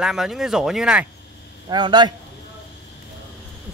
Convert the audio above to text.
Làm vào những cái rổ như này. Đây, còn đây.